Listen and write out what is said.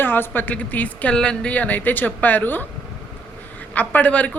హాస్పిటల్కి తీసుకెళ్ళండి అని అయితే చెప్పారు. అప్పటి వరకు.